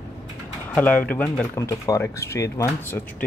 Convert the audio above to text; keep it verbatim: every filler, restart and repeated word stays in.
Hello everyone, welcome to Forex Trade One. So today